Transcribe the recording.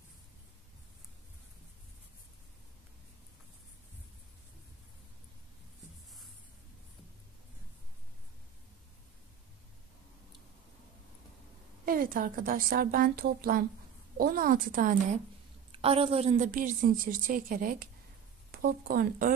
Evet arkadaşlar, ben toplam 16 tane aralarında bir zincir çekerek popcorn.